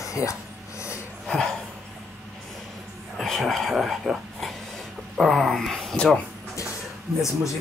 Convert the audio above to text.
Ja. So, und jetzt muss ich